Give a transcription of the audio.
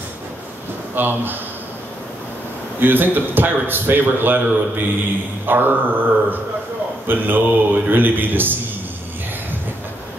You'd think the pirate's favorite letter would be R, but no, it'd really be the C.